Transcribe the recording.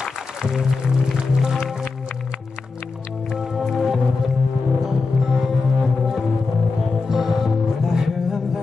(no speech)